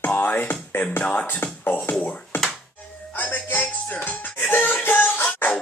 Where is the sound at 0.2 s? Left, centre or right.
Left.